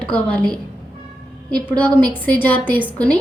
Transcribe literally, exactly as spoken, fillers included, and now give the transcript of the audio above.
పెట్టుకోవాలి. ఇప్పుడు ఒక మిక్సీ జార్ తీసుకుని.